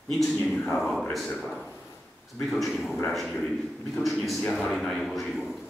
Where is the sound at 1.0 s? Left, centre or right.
Centre.